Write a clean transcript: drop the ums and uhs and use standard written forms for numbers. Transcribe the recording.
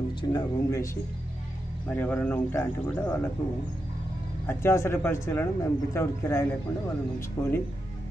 చిన్న రూమ్లు వేసి మరి ఎవరన్నా ఉంటా అంటే కూడా వాళ్ళకు అత్యవసర పరిస్థితులను మేము వితౌట్ కిరాయి లేకుండా వాళ్ళని ఉంచుకొని.